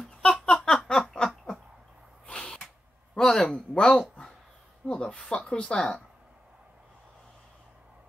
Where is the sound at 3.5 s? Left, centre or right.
Centre.